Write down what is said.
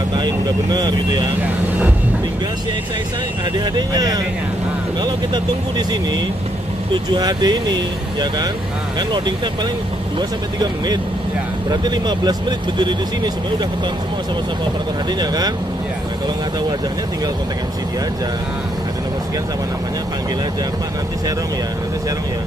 Katain udah bener gitu ya. Ya. Tinggal si XXI HD-HD-nya. HD-nya. Kalau kita tunggu di sini 7 HD ini, ya kan? Kan loading time paling 2 sampai 3 menit. Ya. Berarti 15 menit berdiri di sini sebenarnya udah ketahuan semua sama-sama operator HD-nya kan? Ya. Nah, kalau nggak tahu wajahnya tinggal kontak MCD aja. Ada nomor sekian sama namanya, panggil aja, Pak nanti serong ya, nanti serong ya.